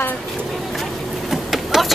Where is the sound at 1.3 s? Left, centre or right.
Centre.